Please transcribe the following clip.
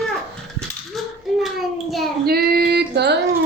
Duk.